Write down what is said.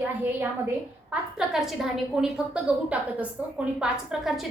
आहे. यामध्ये 5 प्रकारचे धान्य, कोणी फक्त गहू टाकत असतं, कोणी 5 प्रकारचे.